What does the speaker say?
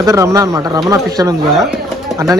పేరు రమణ అనమాట. రమణ ఫిష్ అని ఉంది కదా అన్న.